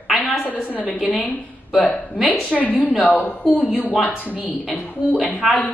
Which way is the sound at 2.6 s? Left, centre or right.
Left.